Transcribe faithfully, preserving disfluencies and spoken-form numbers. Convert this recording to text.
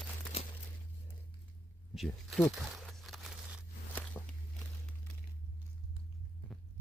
Gdzie jest? Tutaj jest.